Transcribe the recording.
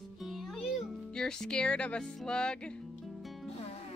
You're scared of a slug?